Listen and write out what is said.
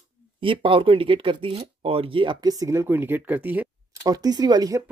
ये पावर को इंडिकेट करती है और ये आपके सिग्नल को इंडिकेट करती है। और तीसरी वाली है।